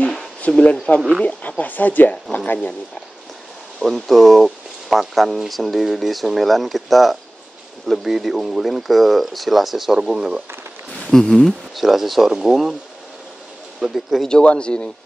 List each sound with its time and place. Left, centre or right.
0.5 s speech: centre
1.6 s speech: left
3.8 s speech: centre
11.1 s speech: centre
13.7 s speech: centre
14.4 s speech: left